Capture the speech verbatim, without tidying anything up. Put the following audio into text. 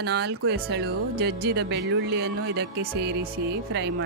ನಾಲ್ಕು ಎಸಳು ಜಜ್ಜಿದ ಬೆಳ್ಳುಳ್ಳಿಯನ್ನು ಇದಕ್ಕೆ ಸೇರಿಸಿ ಫ್ರೈ ಮಾಡಿ.